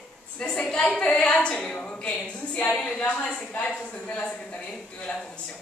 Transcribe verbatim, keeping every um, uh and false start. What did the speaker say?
De S E C A I P D H, le digo, ok, entonces si alguien le llama de S E C A I, pues es de la Secretaría Ejecutiva de la Comisión.